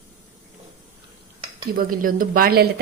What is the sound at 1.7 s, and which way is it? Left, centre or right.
Speech, right.